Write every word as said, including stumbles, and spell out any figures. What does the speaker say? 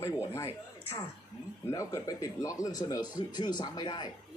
ไม่โหวตให้ ค่ะ แล้วเกิดไปติดล็อกเรื่องเสนอชื่อซ้ำไม่ได้